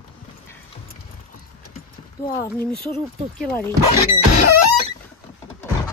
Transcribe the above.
Doamne, mi s-a rupt ochelarii aici.